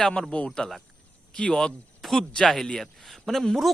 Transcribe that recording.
আমার বউ তালাক। কি অদ্ভুত জাহেলিয়াত, মানে।